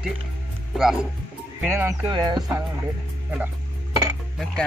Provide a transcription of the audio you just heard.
Glass. പിന്നെ നമുക്ക് വേറെ സാധനമുണ്ട് കണ്ടോ.